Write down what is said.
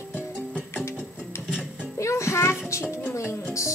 We don't have chicken wings.